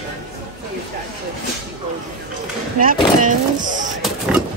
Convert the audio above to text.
Napkins.